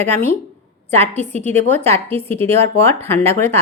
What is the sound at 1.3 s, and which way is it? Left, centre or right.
Speech, right.